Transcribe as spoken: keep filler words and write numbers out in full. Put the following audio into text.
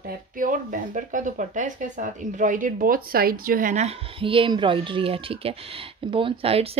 है, प्योर बैम्बर का दुपट्टा है, इसके साथ embroidered both side जो है ना ये एम्ब्रॉयडरी है, ठीक है, बोथ साइड से।